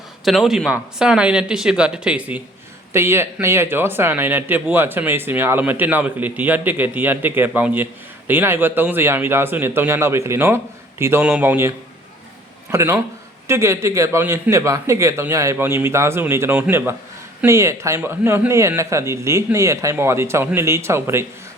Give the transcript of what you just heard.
ကျွန်တော်တို့ဒီမှာစနိုင်တဲ့18ကတစ်ထိပ်စီတရက်နှစ်ရက်ကျော်စနိုင်တဲ့တစ်ဘူးကချက်မိတ်စီများအားလုံးပဲတစ်နောက်ပဲကလေးဒီကတစ်ကဒီကတစ်ကပေါင်းခြင်း၄နိုင်ခွဲ30ရမိသားစုနဲ့3ညနောက်ပဲကလေးနော်ဒီသုံးလုံးပေါင်းခြင်းဟုတ်တယ်နော်တစ်ကတစ်ကပေါင်းခြင်း2ပါ2က3ညရဲ့ပေါင်းခြင်းမိသားစုနေကျွန်တော်2ပါ2ရဲ့ထိုင်းပေါ်2ရဲ့နှစ်ခတ်ဒီ4 2ရဲ့ထိုင်းပေါ်ဒီ6 2 4 6ပရိ။